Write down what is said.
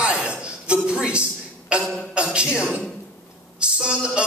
The priest, Akim, son of